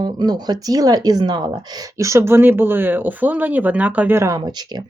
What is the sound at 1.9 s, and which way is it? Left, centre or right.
Speech, right.